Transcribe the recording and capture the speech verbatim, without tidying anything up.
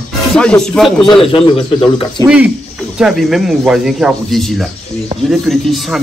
Moi, je suis pas comment les gens me respectent dans le quartier. Oui, tu as vu même mon voisin qui est à côté ici là. Oui. Je l'ai prêté cent.